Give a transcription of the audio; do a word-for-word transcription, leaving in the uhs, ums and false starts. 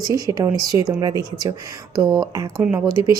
সেটাও নিশ্চয়ই তোমরা দেখেছো। তো এখন নবদ্বীপের।